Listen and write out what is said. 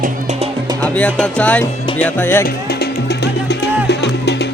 আবিয়াতা 4, বিয়াতা 1।